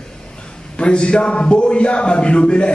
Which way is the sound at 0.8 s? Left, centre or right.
Left.